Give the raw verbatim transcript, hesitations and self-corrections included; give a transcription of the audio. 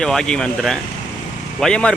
Walking வந்துடுறேன். YMR.